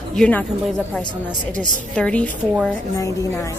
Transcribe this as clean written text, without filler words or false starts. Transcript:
You're not going to believe the price on this. It is $34.99.